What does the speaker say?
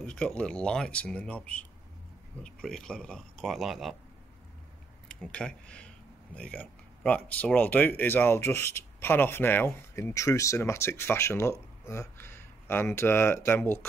It's got little lights in the knobs. That's pretty clever, that. I quite like that. Okay, there you go. Right, so what I'll do is I'll just pan off now in true cinematic fashion, look, and then we'll